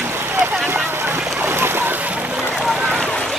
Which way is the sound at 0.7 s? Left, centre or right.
Right.